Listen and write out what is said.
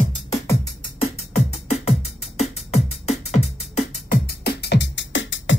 (no speech)